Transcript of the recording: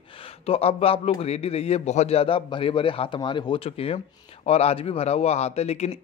तो अब आप लोग रेडी रहिए, बहुत ज़्यादा भरे भरे हाथ हमारे हो चुके हैं और आज भी भरा हुआ हाथ है, लेकिन।